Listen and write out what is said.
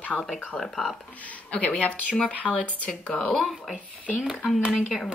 Palette by ColourPop. Okay, we have two more palettes to go. I think I'm gonna get